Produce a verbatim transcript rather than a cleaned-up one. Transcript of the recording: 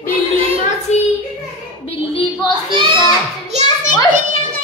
बिल्ली मासी, बिल्ली मौसी का।